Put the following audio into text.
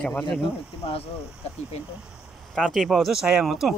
Kapatid, no? Timaso, katipin to. Katipaw to, sayang to.